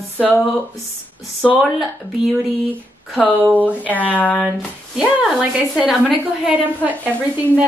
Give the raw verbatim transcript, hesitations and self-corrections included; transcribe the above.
So Sol Beauty Co. And yeah, like I said, I'm gonna go ahead and put everything that